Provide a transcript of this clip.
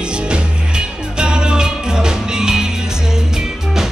That don't come easy.